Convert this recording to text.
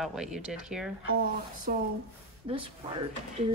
What you did here? So this part is.